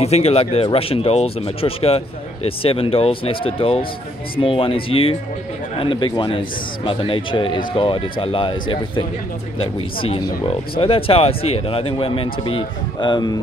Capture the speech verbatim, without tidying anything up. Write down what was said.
You think of like the Russian dolls, the Matryoshka, there's seven dolls, nested dolls. Small one is you, and the big one is Mother Nature, is God, is Allah, is everything that we see in the world. So that's how I see it, and I think we're meant to be um,